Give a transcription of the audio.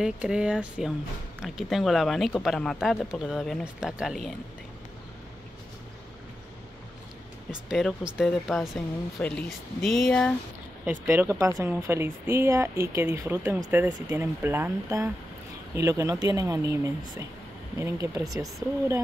Recreación. Aquí tengo el abanico para más tarde porque todavía no está caliente. Espero que ustedes pasen un feliz día. Espero que pasen un feliz día y que disfruten ustedes si tienen planta. Y lo que no tienen, anímense. Miren qué preciosura.